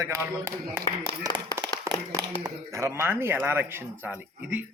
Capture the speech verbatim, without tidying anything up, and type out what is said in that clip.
కావాలి మనకి? ధర్మాన్ని ఎలా రక్షించాలి, ఇది.